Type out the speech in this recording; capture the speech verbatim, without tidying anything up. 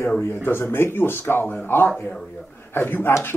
Area doesn't make you a scholar in our area. Have you actually